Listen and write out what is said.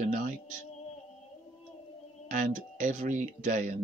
Night, and every day and